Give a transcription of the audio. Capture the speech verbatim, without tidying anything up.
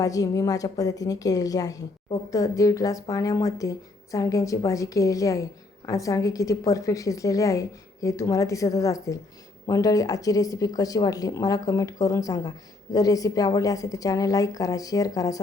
भाजी मी माझ्या पद्धतीने केलेली आहे. फक्त दीड ग्लास पाण्यामध्ये सांडग्यांची भाजी केलेली आहे आणि सांडगे किती परफेक्ट शिजलेले आहे हे तुम्हाला दिसतच असेल. मंडळी, आजची रेसिपी कशी वाटली मला कमेंट करून सांगा. जर रेसिपी आवडली असेल तर चॅनल लाईक करा, शेअर करा.